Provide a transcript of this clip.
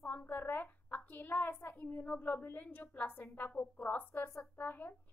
Form कर रहा है, अकेला ऐसा इम्यूनोग्लोबुलिन जो प्लासेंटा को क्रॉस कर सकता है।